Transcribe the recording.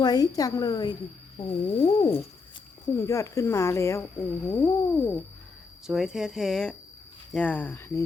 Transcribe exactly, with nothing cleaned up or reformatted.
วยจังเลยโอ้โห พุ่งยอดขึ้นมาแล้ว โอ้โห สวยแท้ๆ จ้านี่